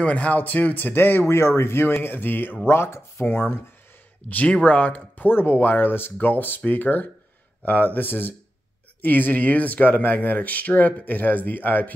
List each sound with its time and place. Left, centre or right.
0.0 s speech: left
1.2 s speech: left
4.3 s speech: left